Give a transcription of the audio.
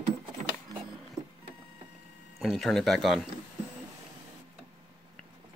when you turn it back on.